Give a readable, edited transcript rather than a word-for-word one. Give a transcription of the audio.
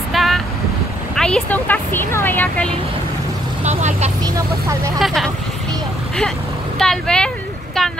Ahí está un casino, ¿ve, Jacqueline? Vamos al casino, pues tal vez hacemos tío. Tal vez ganamos.